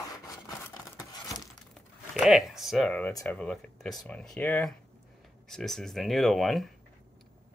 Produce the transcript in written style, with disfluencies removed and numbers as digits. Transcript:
Okay, so let's have a look at this one here. So this is the noodle one.